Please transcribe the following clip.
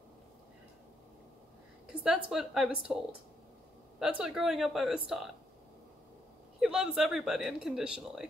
Because that's what I was told. That's what growing up I was taught. He loves everybody unconditionally.